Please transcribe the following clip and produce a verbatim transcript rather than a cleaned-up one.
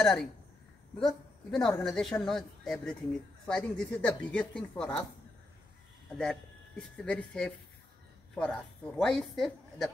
Are you? Because even organization knows everything. So I think this is the biggest thing for us, that it's very safe for us. So why is safe? The